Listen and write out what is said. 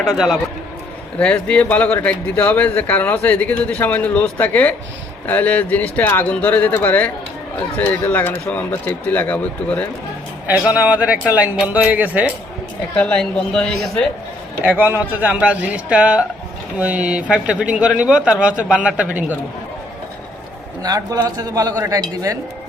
জ্বালাবো। রেস দিয়ে ভালো করে টাইট দিতে হবে, যে কারণ হচ্ছে এদিকে যদি সামান্য লোজ থাকে তাহলে জিনিসটা আগুন ধরে যেতে পারে। আচ্ছা, এটা লাগানোর সময় আমরা সেফটি লাগাবো একটু করে। এখন আমাদের একটা লাইন বন্ধ হয়ে গেছে, একটা লাইন বন্ধ হয়ে গেছে। এখন হচ্ছে যে আমরা জিনিসটা ওই পাইপটা ফিটিং করে নিব, তারপর হচ্ছে বার্নারটা ফিটিং করব। নাটগুলো হচ্ছে যে ভালো করে টাইট দিবেন।